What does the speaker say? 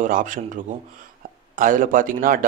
ஒரு ஆப்ஷன் இருக்கும். அதில் பார்த்தீங்கன்னா.